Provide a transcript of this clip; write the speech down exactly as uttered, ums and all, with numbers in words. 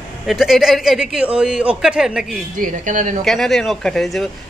এটা এটা এটা কি ওই ওক কাঠের নাকি? জি, এটা Canadian. Canadian okay কাঠের। এই যে।